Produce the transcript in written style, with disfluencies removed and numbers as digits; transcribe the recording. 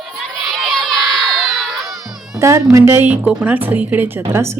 तर मंडळी, कोकणात सगळीकडे जत्रा सुरू.